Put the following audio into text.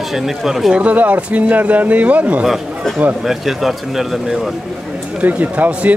Şenlik var o şekilde. Orada da Artvinler Derneği var mı? Var. Var. Merkezde Artvinler Derneği var. Peki tavsiye.